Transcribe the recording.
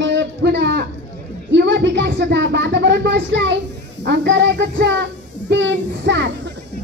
पुनः युवा विकास तथा वातावरण मञ्चलाई अङ्क रहेको छ 3-7।